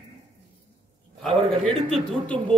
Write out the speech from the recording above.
அவர்கள் எடுத்து தூத்தும்.